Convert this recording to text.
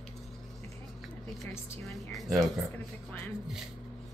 Okay, I think there's two in here. So I'm just gonna pick one.